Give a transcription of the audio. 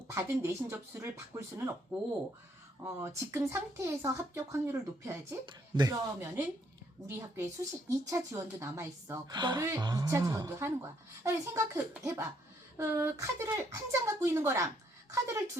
받은 내신 접수를 바꿀 수는 없고 지금 상태에서 합격 확률을 높여야지. 네. 그러면은 우리 학교에 수시 2차 지원도 남아있어. 그거를 2차 지원도 하는 거야. 아니, 생각해봐. 카드를 한 장 갖고 있는 거랑 카드를 두